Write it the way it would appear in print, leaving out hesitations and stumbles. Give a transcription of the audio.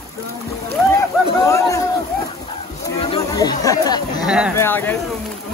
मैं आ गया इसमें।